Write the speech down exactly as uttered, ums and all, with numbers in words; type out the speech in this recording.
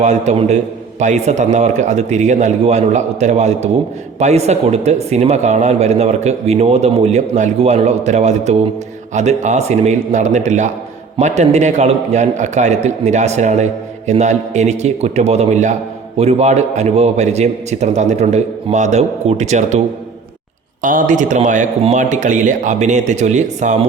ഉത്തരവാദിത്തമുണ്ട്. പൈസ തന്നവർക്ക് അത് തിരികെ നൽകുവാനുള്ള ഉത്തരവാദിത്തവും പൈസ കൊടുത്ത് സിനിമ കാണാൻ വരുന്നവർക്ക് വിനോദമൂല്യം നൽകുവാനുള്ള ഉത്തരവാദിത്തവും. അത് ആ സിനിമയിൽ നടന്നിട്ടില്ല. മറ്റെന്തിനേക്കാളും ഞാൻ അക്കാര്യത്തിൽ നിരാശനാണ്. എന്നാൽ എനിക്ക് കുറ്റബോധമില്ല. ഒരുപാട് അനുഭവപരിചയം ചിത്രം തന്നിട്ടുണ്ട്, മാധവ് കൂട്ടിച്ചേർത്തു. ആദ്യ ചിത്രമായ കുമ്മാട്ടിക്കളിയിലെ അഭിനയത്തെച്ചൊല്ലി സാമൂഹിക.